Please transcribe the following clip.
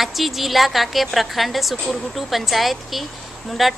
रांची जिला काके प्रखंड सुकुरहुटू पंचायत की मुंडा।